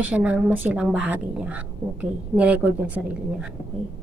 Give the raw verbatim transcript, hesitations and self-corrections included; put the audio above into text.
Siya ng masilang bahagi niya. Okay. Nirecord niya sarili niya. Okay.